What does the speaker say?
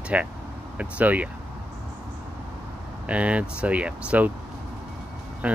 10. And so yeah. So.